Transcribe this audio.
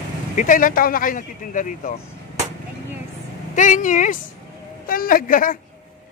Tita, ilang taon na kayo nagtitinda rito? 10 years. 10 years? Talaga?